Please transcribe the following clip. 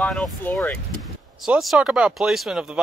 Vinyl flooring. So let's talk about placement of the